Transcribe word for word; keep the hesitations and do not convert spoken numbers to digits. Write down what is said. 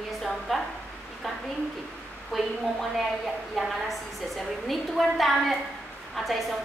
Songka ikapingki pwe imomone yangala sise seri ni tuan tame atai.